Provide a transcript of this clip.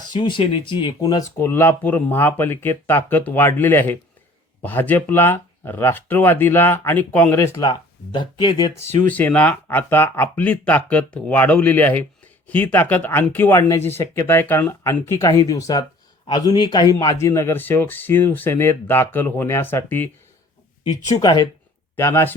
शिवसेनेची एकूणच कोल्हापूर महापालिकेत ताकद वाढलेली आहे. भाजपला, राष्ट्रवादीला आणि काँग्रेसला धक्के देत शिवसेना आता आपली ताकद वाढवलेली आहे. ही ताकद आणखी वाढण्याची शक्यता आहे, कारण आणखी काही दिवसात अजूनही काही माजी नगरसेवक शिवसेनेत दाखल होण्यासाठी इच्छुक आहेत. त्यांना.